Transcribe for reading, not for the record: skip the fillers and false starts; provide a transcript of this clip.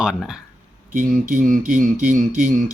อนอะ กิ้งกิ้งกิ้งกิ้งกิ้ง